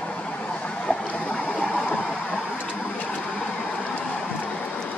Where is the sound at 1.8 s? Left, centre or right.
Left.